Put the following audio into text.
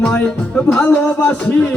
তোমায় ভালোবাসি।